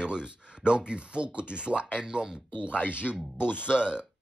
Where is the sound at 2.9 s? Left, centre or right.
Right.